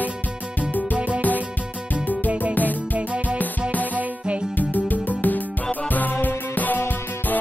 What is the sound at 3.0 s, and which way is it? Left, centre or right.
Music, right.